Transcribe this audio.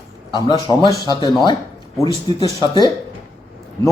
আমরা সময়ের সাথে নয়, পরিস্থিতির সাথে।